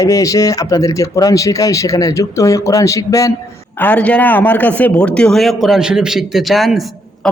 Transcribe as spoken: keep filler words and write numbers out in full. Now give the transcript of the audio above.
এসে আপনাদেরকে কোরআন শেখাই, সেখানে যুক্ত হয়ে কোরআন শিখবেন। আর যারা আমার কাছে ভর্তি হয়ে কোরআন শরীফ শিখতে চান।